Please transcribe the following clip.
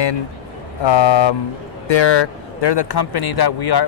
And they're the company that we are.